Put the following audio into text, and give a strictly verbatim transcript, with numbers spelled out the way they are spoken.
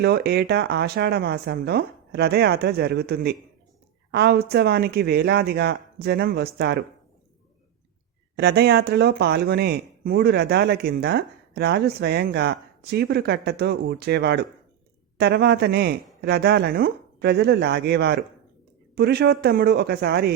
లో ఏటా ఆషాఢమాసంలో రథయాత్ర జరుగుతుంది. ఆ ఉత్సవానికి వేలాదిగా జనం వస్తారు. రథయాత్రలో పాల్గొనే మూడు రథాల కింద రాజు స్వయంగా చీపురు కట్టతో ఊడ్చేవాడు. తర్వాతనే రథాలను ప్రజలు లాగేవారు. పురుషోత్తముడు ఒకసారి.